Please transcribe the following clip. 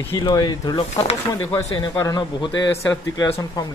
লিখি লয়। ধৰি লওক, ছাপ'জ মই দেখুৱাইছোঁ, এনেকুৱা ধৰণৰ বহুতে self declaration form.